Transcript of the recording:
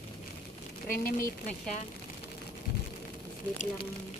Cremate na siya. Tapos dito lang.